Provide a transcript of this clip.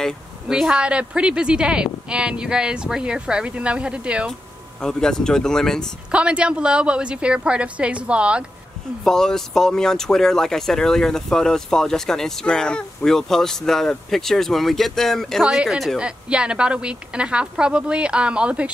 We had a pretty busy day, and you guys were here for everything that we had to do. I hope you guys enjoyed the lemons. Comment down below what was your favorite part of today's vlog. Follow me on Twitter, like I said earlier in the photos. Follow Jessica on Instagram. We will post the pictures when we get them in a week or two. Yeah, in about a week and a half probably. All the pictures.